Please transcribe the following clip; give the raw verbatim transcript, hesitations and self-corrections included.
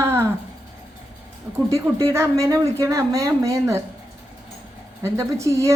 കുട്ടി കുട്ടിയുടെ അമ്മേനെ വിളിക്കണേ, അമ്മേ അമ്മേന്ന്. എന്താ ചെയ്യ?